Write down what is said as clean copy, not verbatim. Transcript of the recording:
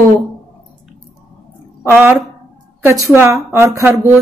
और कछुआ और खरगोश।